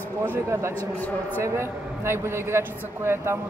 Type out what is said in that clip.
Požega, daćemo sve od sebe. Najbolja igračica koja je tamo.